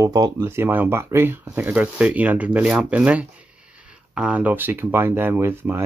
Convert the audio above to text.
Volt lithium ion battery. I think I got a 1300 milliamp in there, and obviously combined them with my